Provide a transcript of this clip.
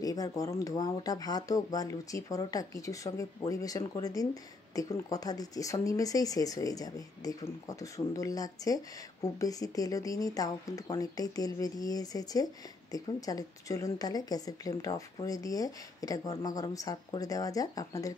এবার গরম ধোঁয়া ওঠা ভাত হোক বা লুচি পরোটা কিছুর সঙ্গে পরিবেশন করে দিন। দেখুন কথা দিচ্ছি, সব নিমেষেই শেষ হয়ে যাবে। দেখুন কত সুন্দর লাগছে। খুব বেশি তেলও দিইনি, তাও কিন্তু অনেকটাই তেল বেরিয়ে এসেছে। দেখুন চলুন তাহলে গ্যাসের ফ্লেমটা অফ করে দিয়ে এটা গরমা গরম সার্ভ করে দেওয়া যাক। আপনাদের।